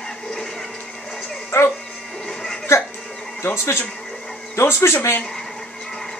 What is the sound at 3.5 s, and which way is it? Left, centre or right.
Speech, left.